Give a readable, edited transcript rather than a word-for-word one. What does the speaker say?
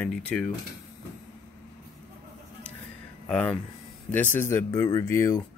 92. This is the boot review.